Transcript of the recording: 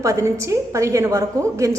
10 నుంచి 15 వరకు గింజ.